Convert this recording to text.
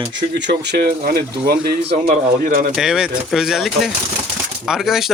Çünkü çok şey hani duvan değilse onlar alıyor hani. Evet, özellikle arkadaşlar.